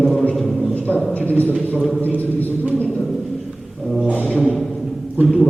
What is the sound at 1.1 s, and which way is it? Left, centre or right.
A man's voice, left.